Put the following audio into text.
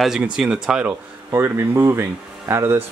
As you can see in the title, we're going to be moving out of this